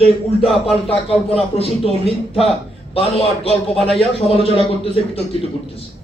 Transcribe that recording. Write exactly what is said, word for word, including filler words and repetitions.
উল্টা পাল্টা কল্পনা প্রসূত মিথ্যা বানোয়াট গল্প বানাইয়া সমালোচনা করতেছে, বিতর্কিত করতেছে।